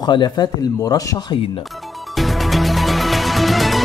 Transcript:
مخالفات المرشحين.